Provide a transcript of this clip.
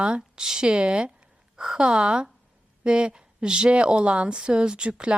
Ç, H ve J olan sözcükler.